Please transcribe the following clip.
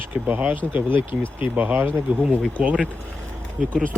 Багажника, великий місткий багажник, гумовий коврик.